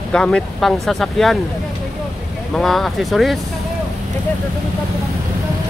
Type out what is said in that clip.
Gamit pang sasakyan, mga accessories.